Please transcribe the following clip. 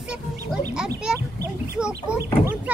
Und Erdbeer und Schoko und.